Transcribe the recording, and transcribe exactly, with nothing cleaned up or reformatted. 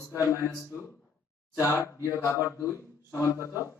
Square minus two, চার বিয়োগ আবার দুই সমান কত?